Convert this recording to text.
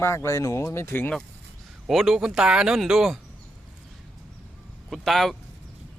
มากเลยหนูไม่ถึงหรอก โอ้ดูคุณตานุ่นดู คุณตา